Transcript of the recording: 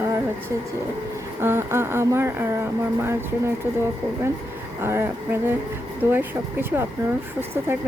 আর হচ্ছে যে আমার আর আমার মায়ের জন্য একটু দোয়া করবেন। আর আপনাদের দোয়ায় সব কিছু, আপনারা সুস্থ থাকবেন।